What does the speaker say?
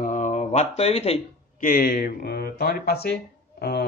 વાત તો એવી થઈ કે તમારી પાસે.